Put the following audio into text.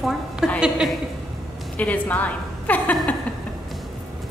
Form. I agree. It is mine.